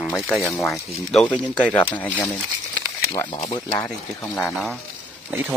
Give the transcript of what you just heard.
Mấy cây ở ngoài thì đối với những cây rập này anh em nên loại bỏ bớt lá đi, chứ không là nó ít hoa.